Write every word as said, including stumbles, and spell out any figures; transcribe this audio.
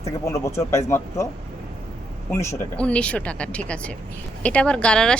থেকে পনেরো বছর, প্রাইস মাত্র উনিশশো টাকা। উনিশশো টাকা, ঠিক আছে। এটা আবার গারারা।